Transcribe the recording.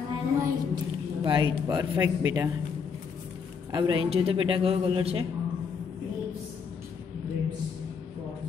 White. White, perfect બેટા. આ brine છે તો બેટા, કયો કલર છે?